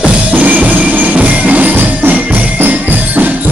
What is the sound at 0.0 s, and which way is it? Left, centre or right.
Music, right.